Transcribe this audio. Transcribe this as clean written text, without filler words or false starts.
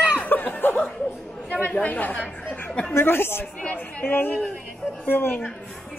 要不然你吗？没关系，没关系，不用不用。